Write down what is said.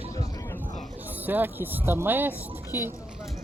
Всякі стаместки.